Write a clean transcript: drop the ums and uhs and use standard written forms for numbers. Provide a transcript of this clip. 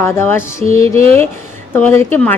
খাওয়া দাওয়া সেরে তোমাদেরকে।